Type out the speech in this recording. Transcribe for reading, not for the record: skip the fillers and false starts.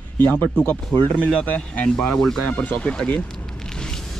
यहाँ पर 2 cup holder मिल जाता है एंड 12 वोल्ट का यहाँ पर सॉकेट अगेन।